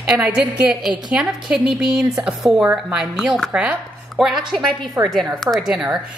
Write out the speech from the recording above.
And I did get a can of kidney beans for my meal prep, or actually it might be for a dinner.